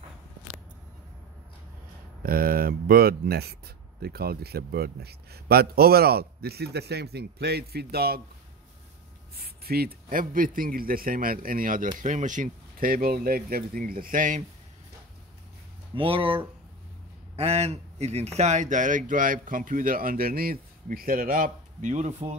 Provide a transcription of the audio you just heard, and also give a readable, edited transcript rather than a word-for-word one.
Bird nest. They call this a bird nest. But overall, this is the same thing. Plate, feet dog, feet, everything is the same as any other sewing machine. Table, legs, everything is the same. Motor and is inside, direct drive, computer underneath. We set it up, beautiful.